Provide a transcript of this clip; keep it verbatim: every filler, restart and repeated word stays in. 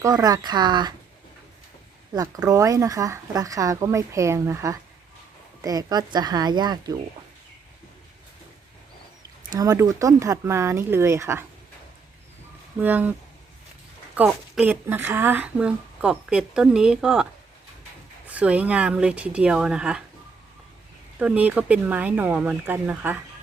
ก็ราคา หลักร้อยนะคะ ราคาก็ไม่แพงนะคะ แต่ก็จะหายากอยู่ เอามาดูต้นถัดมานี่เลยค่ะ เมือง เกาะเกร็ดนะคะ เมืองเกาะเกร็ดต้นนี้ก็ สวยงามเลยทีเดียวนะคะ ต้นนี้ก็เป็นไม้หน่อเหมือนกันนะคะ